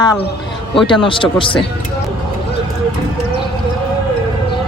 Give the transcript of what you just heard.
ওইটা নষ্ট করছে।